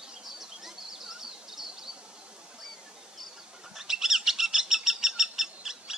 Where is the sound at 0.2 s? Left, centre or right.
Centre.